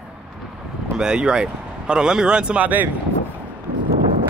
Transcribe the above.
My bad, you right. Hold on, let me run to my baby.